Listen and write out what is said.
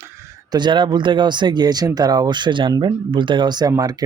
তো যারা ভুলতা গাউসিয়া গিয়েছেন তারা অবশ্যই জানবেন ভুলতা গাউসিয়া মার্কেট।